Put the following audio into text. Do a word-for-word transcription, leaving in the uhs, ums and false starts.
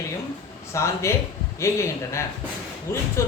சார்ந்தே இயங்குகின்றன. உரிச்சொற்.